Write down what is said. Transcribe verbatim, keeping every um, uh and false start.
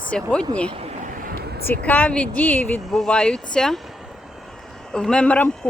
Сьогодні цікаві дії відбуваються в Мемрамку.